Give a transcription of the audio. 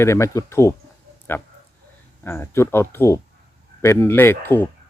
ได้มาจุดธูปครับ จุดเอาธูปเป็นเลขธูป